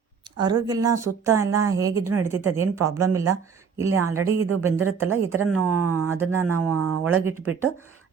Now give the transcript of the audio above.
ಅರುಗೆಲ್ಲ ಸುತ್ತ ಎಲ್ಲ ಹೇಗಿದ್ರು ನಡೀತೈತೆ, ಅದೇನು ಪ್ರಾಬ್ಲಮ್ ಇಲ್ಲ. ಇಲ್ಲಿ ಆಲ್ರೆಡಿ ಇದು ಬೆಂದಿರುತ್ತಲ್ಲ, ಈ ಥರ ನಾವು ಅದನ್ನು ನಾವು ಒಳಗಿಟ್ಬಿಟ್ಟು.